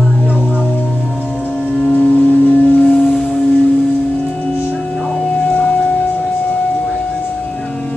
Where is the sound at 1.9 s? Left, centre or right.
Left.